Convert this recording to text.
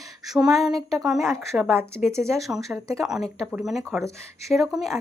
সময় অনেকটা কমে আর বেঁচে যায় সংসারের থেকে অনেকটা পরিমাণে খরচ। সেরকমই।